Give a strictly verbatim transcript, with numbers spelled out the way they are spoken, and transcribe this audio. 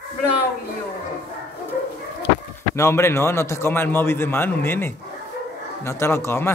Braulio. No, hombre, no, no te comas el móvil de Manu, nene. No te lo comas.